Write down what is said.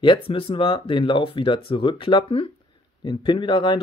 Jetzt müssen wir den Lauf wieder zurückklappen, den Pin wieder rein.